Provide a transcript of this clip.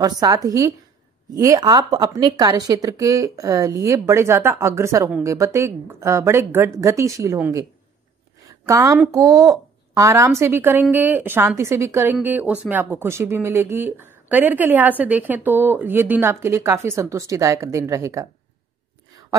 और साथ ही ये आप अपने कार्यक्षेत्र के लिए बड़े ज्यादा अग्रसर होंगे, बड़े गतिशील होंगे। काम को आराम से भी करेंगे, शांति से भी करेंगे, उसमें आपको खुशी भी मिलेगी। करियर के लिहाज से देखें तो ये दिन आपके लिए काफी संतुष्टिदायक दिन रहेगा। और